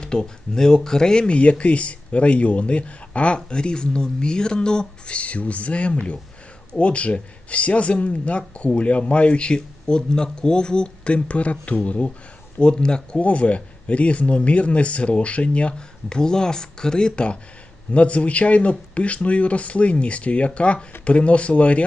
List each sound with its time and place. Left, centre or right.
0.0 s speech: centre
1.3 s speech: left
12.5 s speech: left
13.1 s speech: left